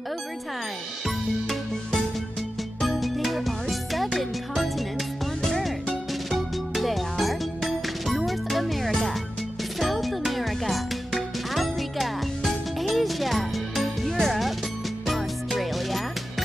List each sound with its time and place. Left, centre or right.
1.0 s music: centre